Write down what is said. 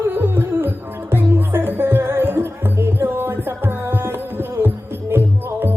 เป็นสหายให้นอนสบาย ในหอ